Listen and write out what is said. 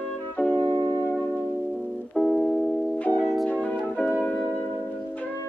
(no speech)